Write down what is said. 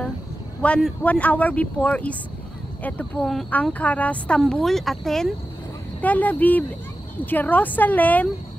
One hour before is ito pong Ankara, Istanbul, Athens, Tel Aviv, Jerusalem.